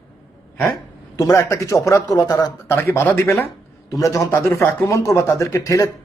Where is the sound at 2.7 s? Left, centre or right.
Left.